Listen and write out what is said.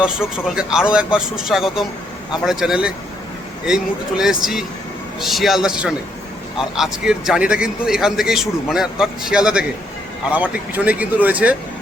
দর্শক সকলকে আরও একবার সুস্বাগতম আমার চ্যানেলে। এই মুহূর্তে চলে এসেছি শিয়ালদা স্টেশনে। আর আজকের জার্নিটা কিন্তু এখান থেকেই শুরু, মানে অর্থাৎ শিয়ালদা থেকে। আর আমার ঠিক পিছনেই কিন্তু রয়েছে।